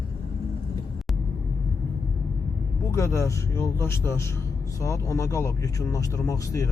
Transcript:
Bu qədər yoldaşlar. Saat 10-a qalıb yekunlaşdırmaq istəyirəm.